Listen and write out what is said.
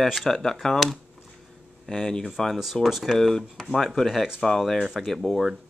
Tut.com, and you can find the source code. Might put a hex file there if I get bored.